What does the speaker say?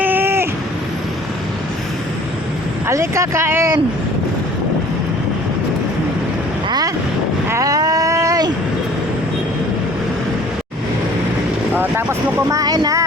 Alika, kain. Ha? Ay. O, tapos mo kumain ha.